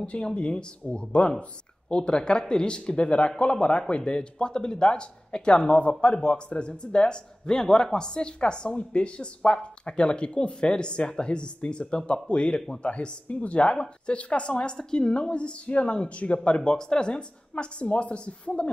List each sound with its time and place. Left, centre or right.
0.0 s speech: left